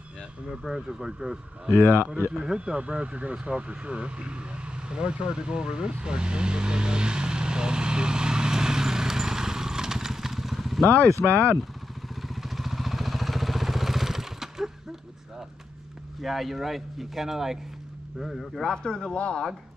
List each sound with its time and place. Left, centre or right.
0.7 s speech: centre
1.8 s speech: left
2.5 s speech: right
3.4 s vehicle: right; by 10.8 s centre
10.8 s speech: left
12.2 s vehicle: centre
16.2 s speech: centre
18.4 s speech: centre
18.7 s speech: centre